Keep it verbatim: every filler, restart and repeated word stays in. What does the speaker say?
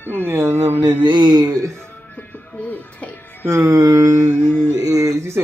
Yeah, I'm this eggs. You taste. Uh, eggs. You say.